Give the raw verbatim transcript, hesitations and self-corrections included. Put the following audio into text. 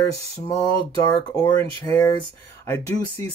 Small dark orange hairs. I do see